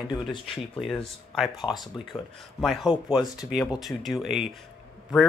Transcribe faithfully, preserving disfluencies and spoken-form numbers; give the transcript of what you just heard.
And do it as cheaply as I possibly could. My hope was to be able to do a rare